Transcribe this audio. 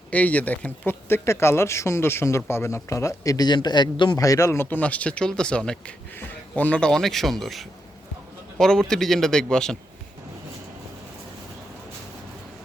এই যে দেখেন, প্রত্যেকটা কালার সুন্দর সুন্দর পাবেন আপনারা। এই ডিজাইনটা একদম ভাইরাল, নতুন আসছে, চলতেছে অনেক। ওড়নাটা অনেক সুন্দর। পরবর্তী ডিজাইনটা দেখবো, আসেন।